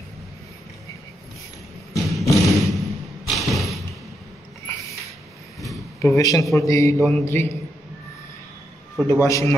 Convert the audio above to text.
Provision for the laundry, for the washing.